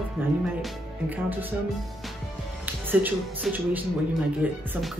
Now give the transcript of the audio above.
Now you might encounter some situations where you might get some